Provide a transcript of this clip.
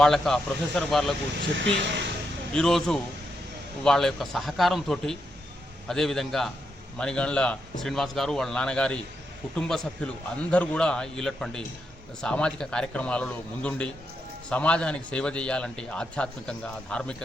వాళ్ళ ప్రొఫెసర్ వాళ్ళకు చెప్పి ఈరోజు వాళ్ళ యొక్క సహకారంతో, అదేవిధంగా మణిగండ్ల శ్రీనివాస్ గారు వాళ్ళ నాన్నగారి కుటుంబ సభ్యులు అందరూ కూడా ఇలాంటి సామాజిక కార్యక్రమాలలో ముందుండి సమాజానికి సేవ చేయాలంటే ఆధ్యాత్మికంగా, ధార్మిక.